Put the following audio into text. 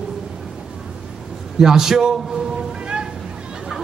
亚修。